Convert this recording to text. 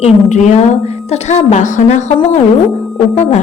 ইন্দ্ৰিয় তথা বাসনাসমূহৰো উপবাস।